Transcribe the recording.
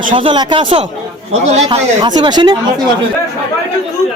সজল একা আছো? হাসি বাসিনি?